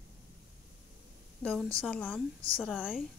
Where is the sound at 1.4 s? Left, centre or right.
Centre.